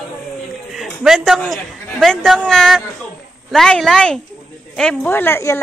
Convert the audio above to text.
Bentong, bentong nga. Lai, lai. Eh, bola ya.